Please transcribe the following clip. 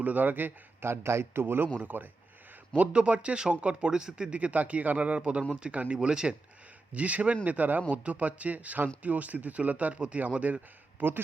তুলে ধরাকে তার দায়িত্ব বলেও মনে করে। মধ্যপ্রাচ্যের সংকট পরিস্থিতির দিকে তাকিয়ে কানাডার প্রধানমন্ত্রী কার্নি বলেছেন, জি7 নেতারা মধ্যপ্রাচ্যে শান্তি ও স্থিতিশীলতার প্রতি আমাদের প্রতি।